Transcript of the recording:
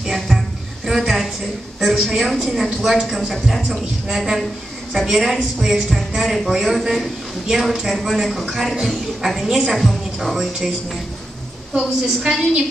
Świata, rodacy, wyruszający na tułaczkę za pracą i chlebem, zabierali swoje sztandary bojowe i biało-czerwone kokardy, aby nie zapomnieć o ojczyźnie. Po uzyskaniu.